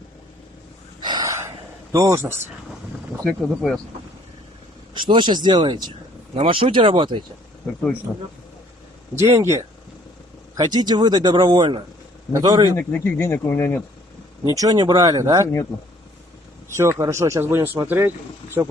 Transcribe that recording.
Должность. Инспектор ДПС. Что сейчас делаете? На маршруте работаете? Так точно. Деньги хотите выдать добровольно? Никаких денег у меня нет. Ничего не брали, да? Ничего нету. Все хорошо, сейчас будем смотреть. Все.